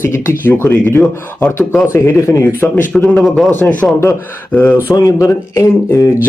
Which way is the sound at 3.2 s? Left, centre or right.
Centre.